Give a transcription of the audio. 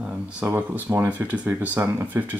So I woke up this morning 53% and 50.